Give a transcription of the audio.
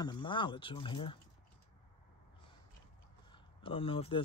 The mileage on here. I don't know if there's